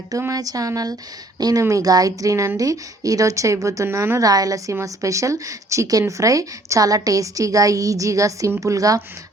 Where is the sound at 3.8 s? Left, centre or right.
Right.